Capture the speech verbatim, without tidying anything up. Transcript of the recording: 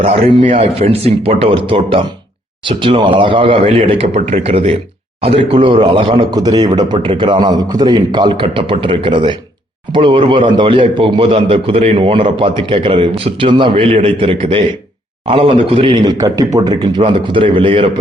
ஒரு அருமையாய் ஃபென்சிங் போட்ட ஒரு தோட்டம், சுற்றிலும் அழகாக வேலி அடைக்கப்பட்டிருக்கிறது. அதற்குள்ள ஒரு அழகான குதிரையை விடப்பட்டிருக்கிறது. ஆனால் அந்த குதிரையின் கால் கட்டப்பட்டிருக்கிறது. அப்பொழுது ஒருவர் அந்த வழியாய் போகும்போது அந்த குதிரையின் ஓனரை பார்த்து கேட்கிறாரு, சுற்றிலும் தான் வேலி அடைத்திருக்குதே, ஆனால் அந்த குதிரையை நீங்கள் கட்டி போட்டிருக்கின்ற அந்த குதிரை வெளியேற.